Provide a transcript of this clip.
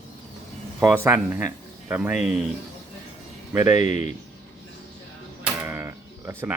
คอสั้นนะฮะทำให้ ไม่ได้ ลักษณะ